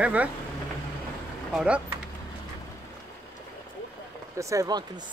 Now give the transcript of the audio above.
However, hold up. Just so everyone can